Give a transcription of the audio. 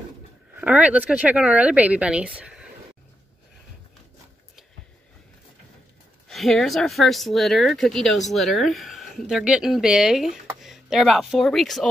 All right, let's go check on our other baby bunnies. Here's our first litter, Cookie Dough's litter. They're getting big. They're about 4 weeks old.